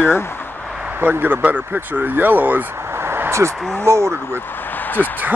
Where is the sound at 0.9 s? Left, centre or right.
Right.